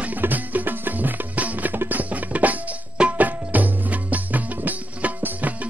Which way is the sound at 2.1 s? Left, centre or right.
Right.